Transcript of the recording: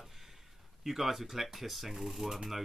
You guys who collect Kiss singles will have no